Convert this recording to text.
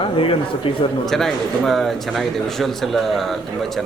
ಹೇಗೆ ಅನಿಸ್ತು ಟೀಸರ್ ನೋಡಿ? ಚೆನ್ನಾಗಿದೆ, ತುಂಬ ಚೆನ್ನಾಗಿದೆ. ವಿಜುವಲ್ಸ್ ಎಲ್ಲ ತುಂಬ ಚೆನ್ನಾಗಿದೆ.